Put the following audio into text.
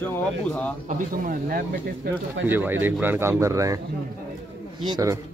अभी तुम लैब में टेस्ट करते हो। ये भाई देख पुराना काम कर रहे हैं सर।